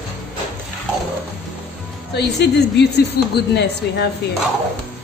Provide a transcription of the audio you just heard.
So you see this beautiful goodness we have here.